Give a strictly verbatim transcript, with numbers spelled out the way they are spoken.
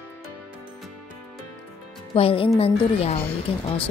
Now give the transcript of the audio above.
While in Mandurriao, you can also